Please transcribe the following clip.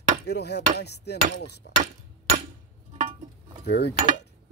It'll have nice thin hollow spot. Very good.